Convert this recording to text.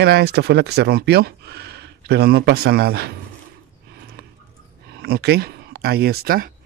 Esta fue la que se rompió, pero no pasa nada. Ok, ahí está.